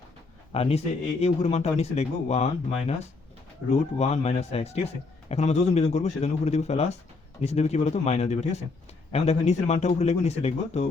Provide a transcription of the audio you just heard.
আর নিচে এই উপরের মানটা নিচে লিখবো 1 minus root 1 minus x, ঠিক আছে? এখন আমরা যোজন বিয়োজন করবো, সেজন্য উপরে দিব প্লাস, নিচে দেবো কি বলতো? মাইনাস দেবো, ঠিক আছে? এখন দেখো, নিচের মানটা উপরে লিখবো, নিচে লিখবো। তো।